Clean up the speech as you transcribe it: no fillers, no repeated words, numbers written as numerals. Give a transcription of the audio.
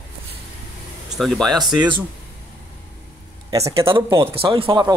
Stand-by aceso. Essa aqui tá no ponto, que é só informar para